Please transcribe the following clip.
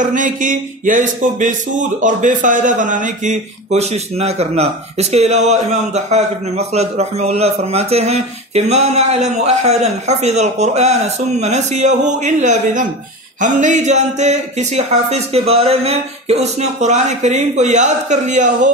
करने की या इसको बेसूद और बेफ़ायदा बनाने की कोशिश ना करना। इसके अलावा इमाम दहाक इब्न मखलद रहमहुल्लाह फरमाते हैं कि मा नअलमु अहदन हफ़िज़ल कुरआन सुम्मा नसियहु इल्ला बिज़म्ब, हम नहीं जानते किसी हाफिज़ के बारे में कि उसने कुरान करीम को याद कर लिया हो।